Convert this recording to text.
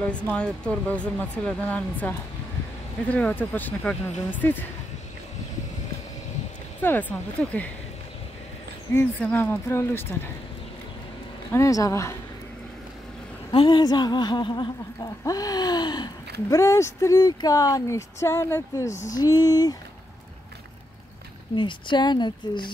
Iz moje torbe oziroma cela denarnica. Je treba to pač nekako nadomestiti. Zdajle smo pa tukaj in se imamo prav luštno. A ne, žaba? A ne, žaba? Brez štrika, nihče ne teži. Nihče ne teži.